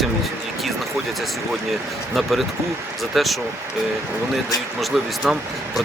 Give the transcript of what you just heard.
Які знаходяться сьогодні на передку, за те, що вони дають можливість нам.